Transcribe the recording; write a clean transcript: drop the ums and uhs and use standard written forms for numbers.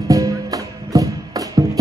(no speech)